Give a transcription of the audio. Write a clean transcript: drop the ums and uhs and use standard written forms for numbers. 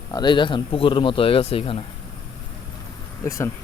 আর এই দেখেন পুকুরের মতো হয়ে গেছে এখানে, দেখছেন?